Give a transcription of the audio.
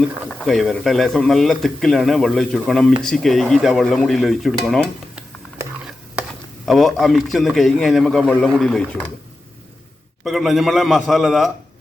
കുക്കായി വരട്ടെ. ലേശം നല്ല തിക്കിലാണ് വെള്ളം ഒഴിച്ച് കൊടുക്കണം. മിക്സി കഴുകിയിട്ട് ആ വെള്ളം കൂടി ഒഴിച്ച് കൊടുക്കണം. അപ്പോൾ ആ മിക്സി ഒന്ന് കഴുകി കഴിഞ്ഞാൽ നമുക്ക് ആ വെള്ളം കൂടി ഒഴിച്ച് കൊടുക്കാം. ഇപ്പോൾ കണ്ടോ, നമ്മളെ മസാല.